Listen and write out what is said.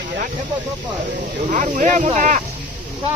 156. સારું હે મોટા.